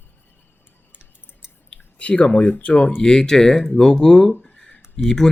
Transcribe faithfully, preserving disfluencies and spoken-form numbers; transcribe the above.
T가 뭐였죠? 예제 로그 이분의.